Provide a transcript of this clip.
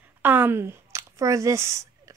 For this.